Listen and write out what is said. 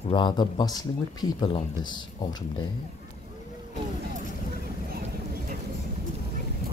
Rather bustling with people on this autumn day.